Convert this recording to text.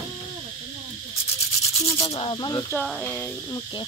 Nó bắt bà mà cho một cái.